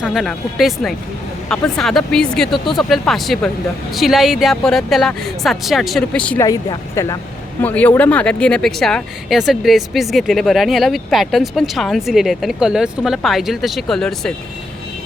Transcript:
सांगा ना, कुठेच नाही. आपण साधा पीस घेतो तोच आपल्याला 500पर्यंत, शिलाई द्या परत त्याला 700-800 रुपये शिलाई द्या त्याला. मग एवढं महागात घेण्यापेक्षा हे असं ड्रेस पीस घेतलेले बरं. आणि ह्याला विथ पॅटर्न्स पण छान दिलेले आहेत आणि कलर्स तुम्हाला पाहिजे तसे कलर्स आहेत.